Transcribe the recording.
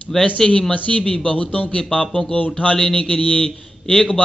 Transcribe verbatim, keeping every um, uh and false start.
वैसे ही मसीह भी बहुतों के पापों को उठा लेने के लिए एक बार।